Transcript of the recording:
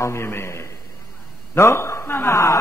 အောင်မြင်မယ်နော်။ မှန်ပါ။